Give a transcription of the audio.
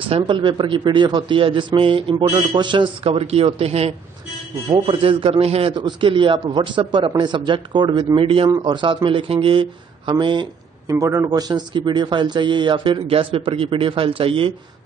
Sample paper की PDF होती है जिसमें important questions cover किए होते हैं, वो परचेज करने हैं तो उसके लिए आप व्हाट्सएप पर अपने subject code with medium और साथ में लिखेंगे हमें इंपॉर्टेंट क्वेश्चंस की पीडीएफ फाइल चाहिए या फिर गैस पेपर की पीडीएफ फाइल चाहिए।